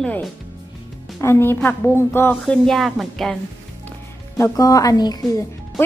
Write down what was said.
เลย อันนี้ผักบุ้งก็ขึ้นยากเหมือนกัน แล้วก็อันนี้คือ